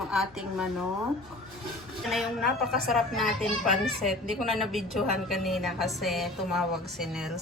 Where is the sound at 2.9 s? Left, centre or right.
Centre.